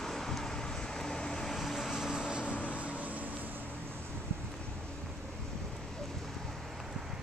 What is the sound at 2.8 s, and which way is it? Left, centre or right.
Vehicle, right.